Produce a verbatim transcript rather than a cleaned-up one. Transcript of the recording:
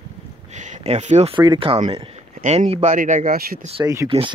And feel free to comment. Anybody that got shit to say, you can say.